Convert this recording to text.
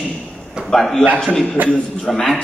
But you actually produce dramatic.